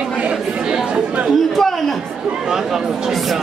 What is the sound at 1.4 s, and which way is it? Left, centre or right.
Chatter, centre.